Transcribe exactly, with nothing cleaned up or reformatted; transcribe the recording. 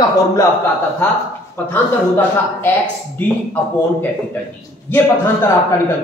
का फॉर्मूला आपका आता था, पथांतर होता था X D upon capital D. ये पथांतर आपका निकल।